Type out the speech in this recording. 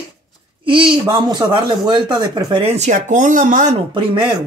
Y vamos a darle vuelta de preferencia con la mano primero.